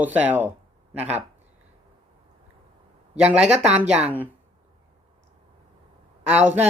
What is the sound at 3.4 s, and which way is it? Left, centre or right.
Speech, right.